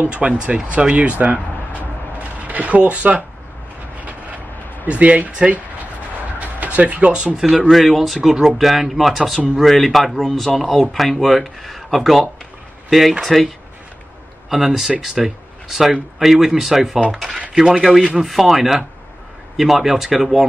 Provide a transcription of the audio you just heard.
120, so I use that. The coarser is the 80. So if you've got something that really wants a good rub down, you might have some really bad runs on old paintwork. I've got the 80 and then the 60. So are you with me so far? If you want to go even finer, you might be able to get a